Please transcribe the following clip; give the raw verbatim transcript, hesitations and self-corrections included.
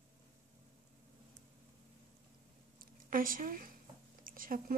Așa. Și acum.